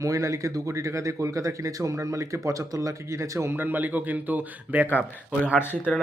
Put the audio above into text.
মঈন আলীকে 2 কোটি টাকা দিয়ে কলকাতা কিনেছে, উমরান মালিককে 75 লাখে কিনেছে। উমরান মালিকও কিন্তু ব্যাকআপ। ওই হর্ষিত রানা।